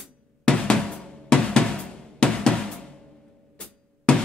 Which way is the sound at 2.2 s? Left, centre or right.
Left.